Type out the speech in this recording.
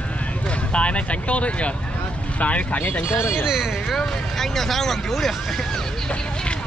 Tài này tránh tốt đấy nhỉ. Tài Khánh ấy tránh tốt đấy nhỉ. Anh làm sao bằng chú được.